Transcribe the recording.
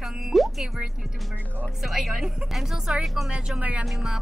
Ang favorite YouTuber ko. So, ayun. I'm so sorry kung medyo maraming mga